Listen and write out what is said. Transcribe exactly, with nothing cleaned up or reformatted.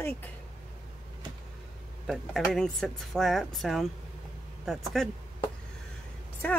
Like, but everything sits flat, so that's good. So.